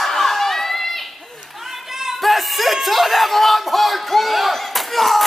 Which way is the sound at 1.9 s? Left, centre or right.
Centre.